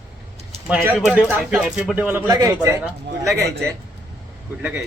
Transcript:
मग happy birthday, happy birthday वाला पण कुठला घ्यायचंय? कुठला घ्यायचंय? कुठला घ्यायचंय?